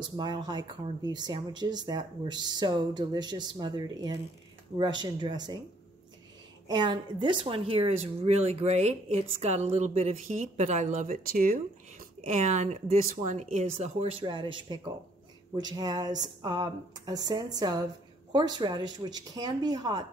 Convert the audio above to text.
Mile High corned beef sandwiches that were so delicious, smothered in Russian dressing. And this one here is really great. It's got a little bit of heat, but I love it too. And this one is the horseradish pickle, which has a sense of horseradish, which can be hot.